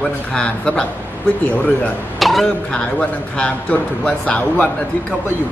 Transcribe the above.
วันอังคารสำหรับก๋วยเตี๋ยวเรือ เริ่มขายวันอังคารจนถึงวันเสาร์วันอาทิตย์เขาก็อยู่